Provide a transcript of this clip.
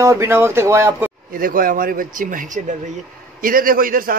और बिना वक्त गवाए आपको, ये देखो हमारी बच्ची माइक से डर रही है। इधर देखो, इधर।